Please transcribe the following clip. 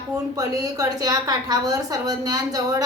पलीकडच्या काठावर सर्वज्ञांजवळ.